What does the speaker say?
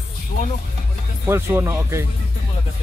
Suono. Fue el Suono, ok.